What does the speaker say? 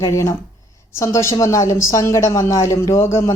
കഴിയണം. സന്തോഷം വന്നാലും സങ്കടം വന്നാലും രോഗം.